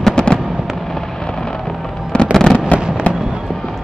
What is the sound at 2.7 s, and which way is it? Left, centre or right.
Fireworks, left.